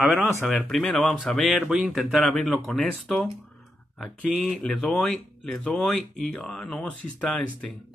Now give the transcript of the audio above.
A ver, vamos a ver. Primero vamos a ver. Voy a intentar abrirlo con esto. Aquí le doy, le doy y... Ah, no, sí está este.